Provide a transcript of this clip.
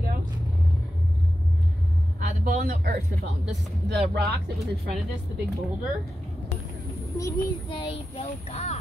Go. The bone, the earth, the bone, the rock that was in front of this, the big boulder. Maybe they broke up.